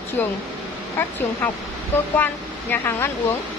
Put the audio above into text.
Trường, các trường học, cơ quan, nhà hàng ăn uống.